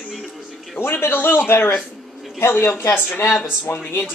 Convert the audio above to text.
It would have been a little better if Helio Castroneves won the Indy